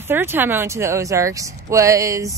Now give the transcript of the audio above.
Third time I went to the Ozarks was